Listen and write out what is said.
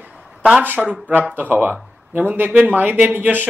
তার স্বরূপ প্রাপ্ত হওয়া। যেমন দেখবেন মায়েদের নিজস্ব